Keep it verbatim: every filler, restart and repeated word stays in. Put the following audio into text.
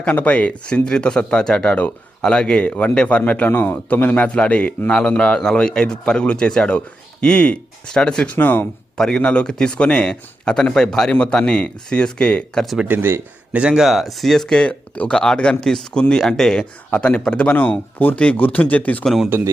ఉత్తరాఖండ్పై సెంచరీతో సత్తా చాటాడు. అలాగే వన్డే ఫార్మాట్లోనూ తొమ్మిది మ్యాచ్లు ఆడి నాలుగు వందల నలభై ఐదు పరుగులు చేశాడు. ఈ స్టాటిస్టిక్స్ను పరిగణలోకి తీసుకొని అతనిపై భారీ మొత్తాన్ని సిఎస్కే ఖర్చు పెట్టింది. నిజంగా సిఎస్కే ఒక ఆటగాన్ని తీసుకుంది అంటే అతని ప్రతిభను పూర్తి గుర్తించే తీసుకుని ఉంటుంది.